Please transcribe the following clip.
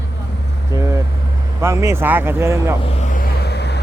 เจอ บางเมษากับเทื่อนึงแล้ว